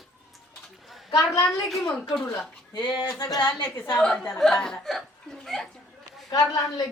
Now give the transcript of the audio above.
कारला आणलंय की मग कडूला. हे सगळं आणले की सामान त्याला खायला. कारला आणलंय.